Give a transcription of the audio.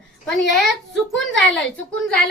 पण हे चुकून झालंय, चुकून झालंय.